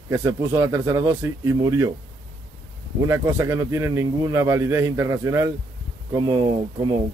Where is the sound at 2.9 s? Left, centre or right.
Centre.